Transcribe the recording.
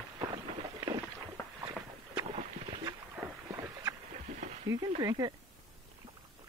You can drink it.